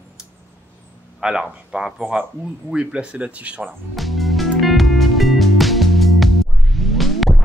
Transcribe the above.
l'arbre, par rapport à où est placée la tige sur l'arbre.